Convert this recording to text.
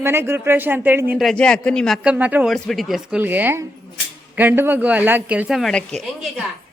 ಮನೆ ಗೃಹಪ್ರವೇಶ ಅಂತೇಳಿ ನೀನು ರಜೆ ಹಾಕು, ನಿಮ್ಮ ಅಕ್ಕ ಮಾತ್ರ ಓಡಿಸ್ಬಿಟ್ಟಿದ್ಯಾ ಸ್ಕೂಲ್ಗೆ. ಗಂಡು ಮಗು ಅಲ್ಲ ಕೆಲಸ ಮಾಡೋಕ್ಕೆ. ಹೆಂಗೀಗ?